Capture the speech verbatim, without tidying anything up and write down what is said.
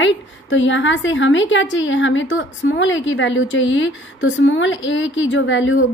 Right. तो यहाँ से हमें क्या चाहिए, हमें तो स्मॉल ए की वैल्यू चाहिए, तो स्मॉल ए की जो वैल्यू होगी।